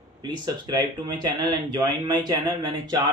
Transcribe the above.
Please subscribe to my channel and join my channel. मैंने 4